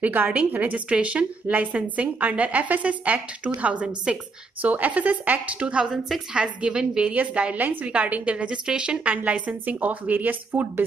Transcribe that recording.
Regarding registration, licensing under FSS Act 2006. So FSS Act 2006 has given various guidelines regarding the registration and licensing of various food